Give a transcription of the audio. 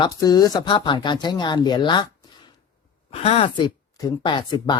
รับซื้อสภาพผ่านการใช้งานเหรียญละ 50 ถึง 80 บาท